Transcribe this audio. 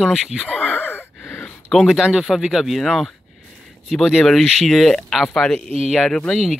Sono schifo. Comunque, tanto per farvi capire, no? Si poteva riuscire a fare gli aeroplanini.